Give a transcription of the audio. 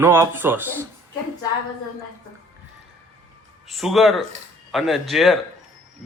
નો અફસોસ. કેમ ચા વગર નાખતો? સુગર અને ઝેર.